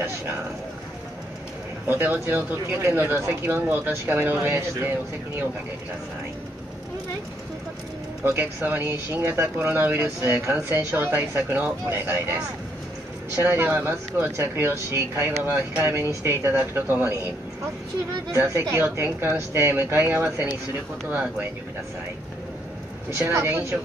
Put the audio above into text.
たします。お手持ちの特急券の座席番号をお確かめの上、してお席におかけください。お客様に新型コロナウイルス感染症対策のお願いです。車内ではマスクを着用し、会話は控えめにしていただくとともに、座席を転換して向かい合わせにすることはご遠慮ください。車内で飲食